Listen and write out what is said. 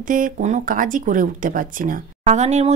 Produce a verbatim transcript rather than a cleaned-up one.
কোনো কাজই করে উঠতে পারছি না। বাগানের মধ্যে।